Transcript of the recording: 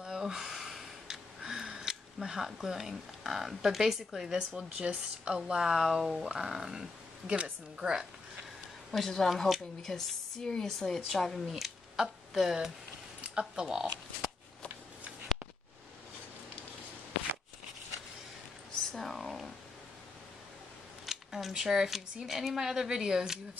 My hot gluing. But basically this will just allow, give it some grip, which is what I'm hoping, because seriously it's driving me up the wall. So I'm sure if you've seen any of my other videos, you have